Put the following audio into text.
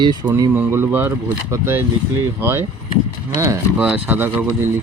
শনি মঙ্গলবার ভোজপাতায় লিখলেই হয়, হ্যাঁ, বা সাদা কাগজে।